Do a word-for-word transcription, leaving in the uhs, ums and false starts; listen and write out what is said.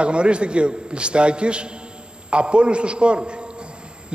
Αναγνωρίστηκε ο Πλειστάκης από όλους τους χώρους.